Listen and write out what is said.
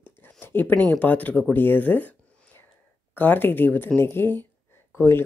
இப்போ நீங்கள் பார்த்துருக்கக்கூடியது கார்த்திகை தீபத்தன்னைக்கு கோயிலுக்கு.